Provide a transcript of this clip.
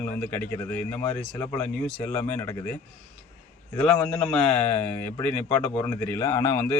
வந்து கடிக்கிறது, இந்த மாதிரி சில பல நியூஸ் எல்லாமே நடக்குது. இதெல்லாம் வந்து நம்ம எப்படி நிப்பாட்ட போகிறோன்னு தெரியல. ஆனால் வந்து.